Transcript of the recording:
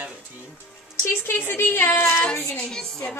Cheese quesadilla. How are you gonna get